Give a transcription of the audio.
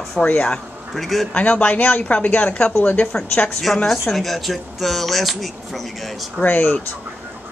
For you? Pretty good. I know by now you probably got a couple of different checks from us. And I got checked last week from you guys. Great.